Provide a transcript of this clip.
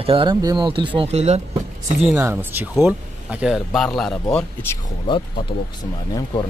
Akalarim, bemalol telefon qilinglar. Сиденья larimiz чехол, akalar, barlari bor, ichki holat, потолок qismlarini ham ko'rinadi.